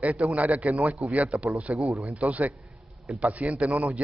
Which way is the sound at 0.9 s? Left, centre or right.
Centre.